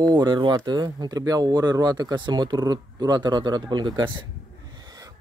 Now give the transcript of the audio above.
O oră roată, îmi trebuia o oră roată ca să mătur roată, roată, roată pe lângă casă.